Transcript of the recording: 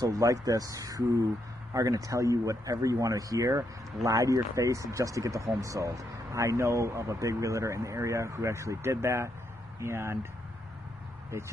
Like this who are going to tell you whatever you want to hear, lie to your face just to get the home sold. I know of a big realtor in the area who actually did that, and it